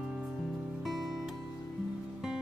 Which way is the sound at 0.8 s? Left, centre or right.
Centre.